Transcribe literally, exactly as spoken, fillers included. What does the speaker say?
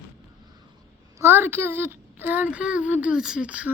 Herkes herkes video çekiyor.